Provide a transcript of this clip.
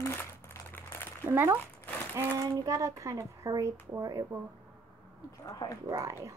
The metal, and you gotta kind of hurry or it will dry.